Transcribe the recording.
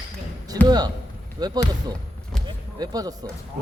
진호야, 왜 빠졌어? 왜 빠졌어?